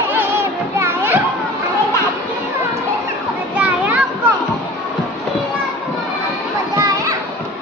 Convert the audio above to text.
मजा आया? मजा आया आपको? मजा आया?